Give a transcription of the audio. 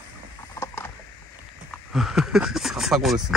カサゴですね。